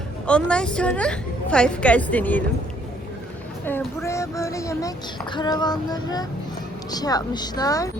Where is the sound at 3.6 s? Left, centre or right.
Centre.